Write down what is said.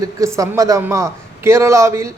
சம்மதமா? கேரளாவில்.